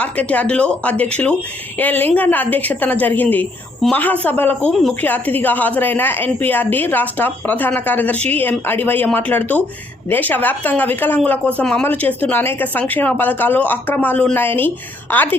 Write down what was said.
Market యార్డులో అధ్యక్షులు ఏ లింగన్న అధ్యక్షతన జరిగింది. మహాసభలకు ముఖ్య అతిథిగా హాజరైన ఎన్పీఆర్డీ రాష్ట్ర ప్రధాన కార్యదర్శి ఎం అడివయ్య మాట్లాడుతూ దేశవ్యాప్తంగా వికలాంగుల కోసం అమలు చేస్తున్న అనేక సంక్షేమ పథకాల్లో అక్రమాలు ఉన్నాయని, ఆర్థిక